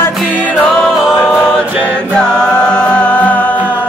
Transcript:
Ti rođendan.